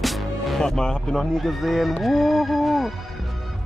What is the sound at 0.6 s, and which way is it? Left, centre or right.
Speech, centre.